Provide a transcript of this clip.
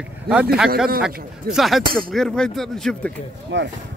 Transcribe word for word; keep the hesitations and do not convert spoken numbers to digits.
اضحك اضحك، بصحتكم، غير بغيت نشوفتك. مرحبا.